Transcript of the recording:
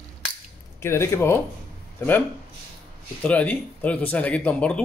كده ركب اهو، تمام. بالطريقة دي طريقته سهلة جدا برضو.